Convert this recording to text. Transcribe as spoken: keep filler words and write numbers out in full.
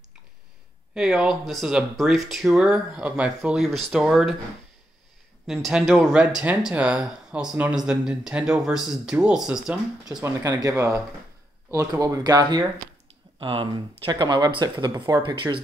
Hey y'all, this is a brief tour of my fully restored Nintendo Red Tent, uh, also known as the Nintendo versus Dual System. Just wanted to kind of give a look at what we've got here. Um, check out my website for the before pictures.